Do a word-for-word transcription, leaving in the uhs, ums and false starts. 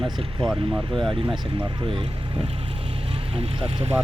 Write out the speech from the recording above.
नाशक फवारणी मारतोय, अडीनाशक मारतोय आणि खर्च बारा.